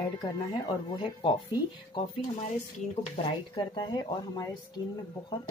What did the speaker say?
Add करना है और वो है कॉफ़ी। कॉफ़ी हमारे स्किन को ब्राइट करता है और हमारे स्किन में बहुत।